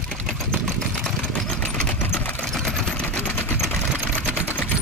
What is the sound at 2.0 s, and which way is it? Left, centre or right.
Sewing machine, left.